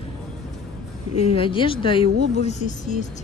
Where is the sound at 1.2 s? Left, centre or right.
Centre.